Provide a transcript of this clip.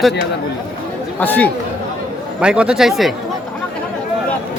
80। ভাই কত চাইছে?